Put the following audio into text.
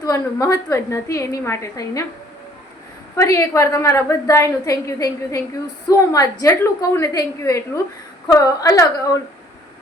મહત્વ જ નથી. એની માટે થઈને ફરી એકવાર તમારા બધાયનું thank you, thank you, thank you so much. જેટલું કહું ને thank you એટલું અલગ.